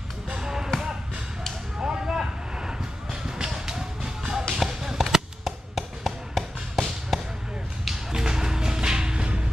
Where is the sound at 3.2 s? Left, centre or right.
Centre.